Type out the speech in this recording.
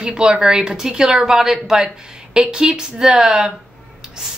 People are very particular about it, but it keeps the